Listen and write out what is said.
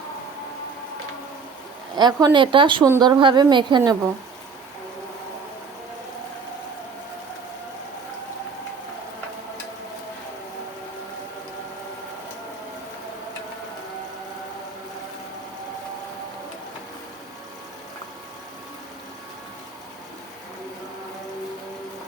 এখন এটা সুন্দরভাবে মেখে নেব।